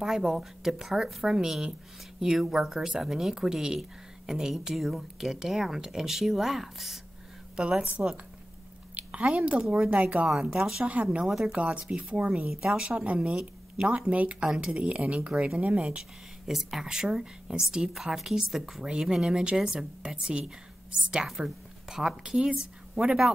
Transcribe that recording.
Bible, depart from me, you workers of iniquity. And they do get damned. And she laughs. But let's look. I am the Lord thy God. Thou shalt have no other gods before me. Thou shalt not make unto thee any graven image. Is Asher and Steve Popkes the graven images of Betsy Stafford Popkes? What about